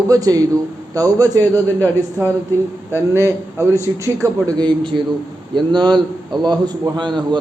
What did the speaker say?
ചെയ്തു. തൗബ ചെയ്തതിന്റെ അടിസ്ഥാനത്തിൽ തന്നെ അവർ ശിക്ഷിക്കപ്പെടുകയും ചെയ്തു. എന്നാൽ അള്ളാഹു സുബ്ഹാനഹു.